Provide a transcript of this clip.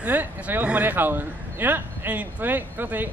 Ik zal je ogen maar dicht houden. Ja, 1, 2, komt ie.